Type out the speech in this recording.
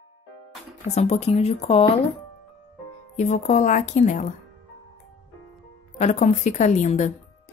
Passar um pouquinho de cola e vou colar aqui nela. Olha como fica linda.